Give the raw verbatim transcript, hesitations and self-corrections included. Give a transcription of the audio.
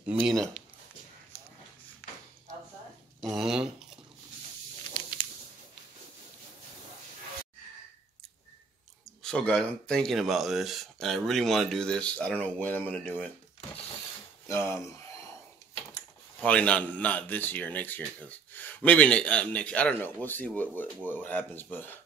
Mina. Outside? Mm-hmm. So guys, I'm thinking about this, and I really want to do this. I don't know when I'm gonna do it. Um, probably not not this year, next year, because maybe ne- uh, next year. I don't know. We'll see what, what what happens, but.